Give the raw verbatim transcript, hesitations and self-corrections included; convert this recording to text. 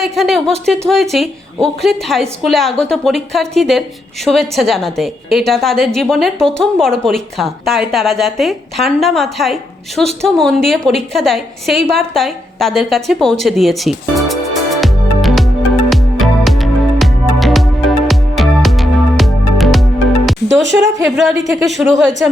এখানে উপস্থিত হয়েছি উখরিদ হাই স্কুলে আগত পরীক্ষার্থীদের শুভেচ্ছা জানাতে। এটা তাদের জীবনের প্রথম বড় পরীক্ষা, তাই তারা যাতে ঠান্ডা মাথায় সুস্থ মন দিয়ে পরীক্ষা দেয়, সেই বার্তায় তাদের কাছে পৌঁছে দিয়েছি। দোসরা ফেব্রুয়ারি থেকে শুরু হয়েছে।